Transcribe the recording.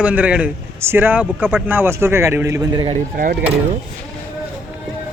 ಬಂದಿರೋ ಗಾಡಿ ಸಿರಾ, ಬುಕ್ಕಪಟ್ಟಣ, ಹೊಸದುರ್ಗ ಗಾಡಿ ನೋಡಿ. ಇಲ್ಲಿ ಬಂದಿರೋ ಗಾಡಿ ಪ್ರೈವೇಟ್ ಗಾಡಿ ಇದು.